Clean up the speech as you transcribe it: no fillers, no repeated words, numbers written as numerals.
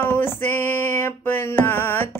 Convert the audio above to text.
उसे अपनाती।